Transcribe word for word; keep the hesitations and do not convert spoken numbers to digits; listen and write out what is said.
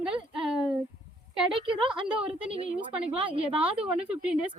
அஹ், கிடைக்குதோ அந்த உரத்தை நீங்கள் யூஸ் பண்ணிக்கலாம். ஏதாவது ஒன்று ஃபிஃப்டீன் டேஸ்.